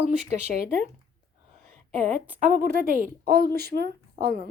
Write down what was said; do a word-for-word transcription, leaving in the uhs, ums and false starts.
Olmuş köşeydi. Evet ama burada değil. Olmuş mu? Olmamış.